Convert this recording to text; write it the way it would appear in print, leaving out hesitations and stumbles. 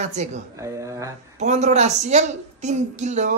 बाँचेको। 15वटा cell 3 kilo.